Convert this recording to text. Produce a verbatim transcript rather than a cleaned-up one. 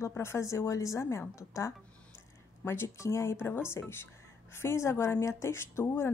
Para fazer o alisamento, tá? Uma diquinha aí pra vocês. Fiz agora a minha textura.